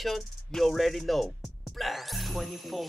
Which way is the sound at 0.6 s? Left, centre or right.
Centre.